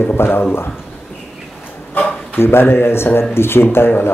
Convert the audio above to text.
Kepada Allah. Ibadah yang sangat dicintai oleh